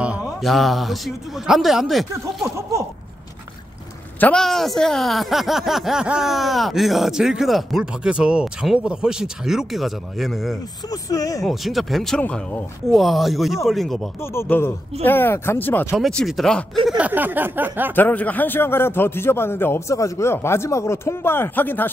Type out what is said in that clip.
야, 역시 유튜버. 안돼 안돼. 그냥 덮어 덮어. 잡았어요. 이야, 제일 크다. 물 밖에서 장어보다 훨씬 자유롭게 가잖아 얘는. 스무스해. 진짜 뱀처럼 가요. 우와, 이거 입 벌린 거 봐. 너. 야, 감지마. 점액질 있더라. 자, 여러분 지금 1시간가량 더 뒤져봤는데 없어가지고요. 마지막으로 통발 확인 다시.